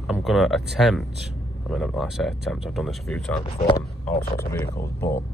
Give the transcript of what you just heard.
I'm going to attempt, I mean, I say attempt, I've done this a few times before on all sorts of vehicles, but